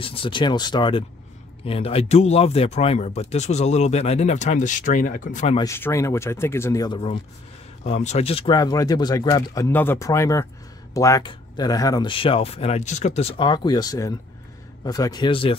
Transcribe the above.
Since the channel started. And I do love their primer, but this was a little bit, and I didn't have time to strain it. I couldn't find my strainer, which I think is in the other room. So I just grabbed, what I did was I grabbed another primer, black, that I had on the shelf, and I just got this Aqueous in. In fact, here's their